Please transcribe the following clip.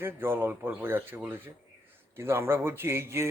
জল অল্প অল্প যাচ্ছে বলেছে, কিন্তু আমরা বলছি এই যে।